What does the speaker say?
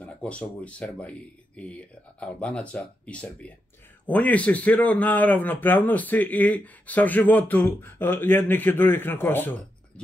Na Kosovu i Srba i Albanaca i Srbije. On je insistirao na ravnopravnosti i saživotu jednih i drugih na Kosovu.